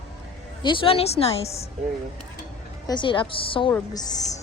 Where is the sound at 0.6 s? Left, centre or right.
Centre.